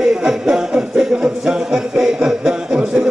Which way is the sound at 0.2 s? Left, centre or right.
Centre.